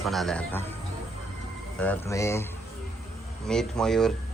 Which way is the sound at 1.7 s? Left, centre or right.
Centre.